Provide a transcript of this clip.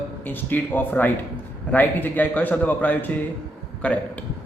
Instead of right? રાઇટની જગ્યાએ કયો શબ્દ વપરાયો છે? કરેક્ટ.